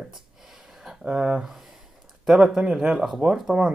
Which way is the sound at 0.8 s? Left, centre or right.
Centre.